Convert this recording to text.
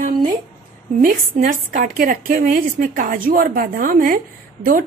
हमने mix nuts काट के रखे हुए हैं जिसमें काजू और बादाम है। 2।